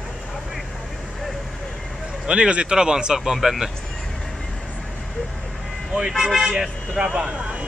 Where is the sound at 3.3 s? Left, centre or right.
Centre.